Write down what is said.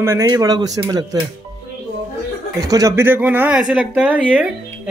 मैंने ये बड़ा गुस्से में लगता है इसको, जब भी देखो ना ऐसे लगता है ये।